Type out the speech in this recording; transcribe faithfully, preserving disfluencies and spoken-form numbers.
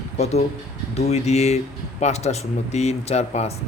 কত? দুই দিয়ে পাঁচটা শূন্য, তিন চার পাঁচ।